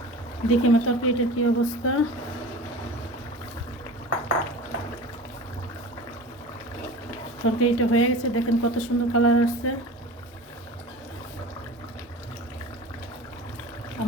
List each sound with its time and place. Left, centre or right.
0.4 s a woman's voice: left
7.4 s a woman's voice: left